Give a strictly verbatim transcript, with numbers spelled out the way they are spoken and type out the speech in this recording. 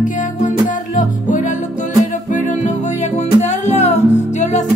Que aguantarlo, ahora lo tolero, pero no voy a aguantarlo. Yo lo